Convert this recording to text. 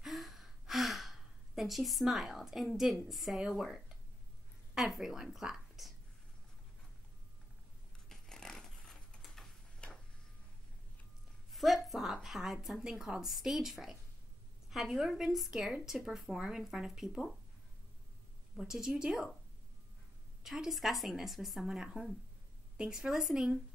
Then she smiled and didn't say a word. Everyone clapped. Flip Flop had something called stage fright. Have you ever been scared to perform in front of people? What did you do? Try discussing this with someone at home. Thanks for listening.